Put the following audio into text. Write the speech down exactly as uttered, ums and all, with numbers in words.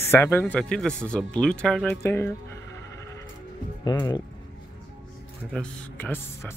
Sevens. I think this is a blue tag right there. All right. I guess, guess that's.